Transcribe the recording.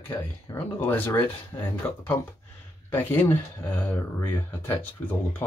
Okay, we're under the lazarette and got the pump back in, reattached with all the